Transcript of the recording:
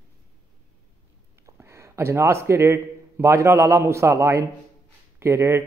अजनास के रेट, बाजरा लाला मूसा लाइन के रेट।